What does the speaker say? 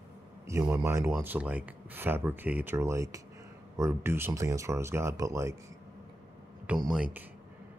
You know, my mind wants to like fabricate or like, or do something as far as God, but like, don't like.